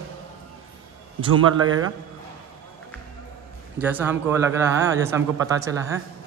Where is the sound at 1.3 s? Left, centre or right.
Right.